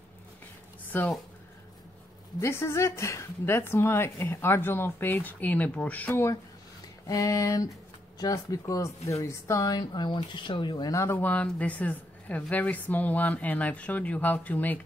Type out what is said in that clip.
So this is it. That's my art journal page in a brochure. And just because there is time, I want to show you another one. This is a very small one, and I've showed you how to make.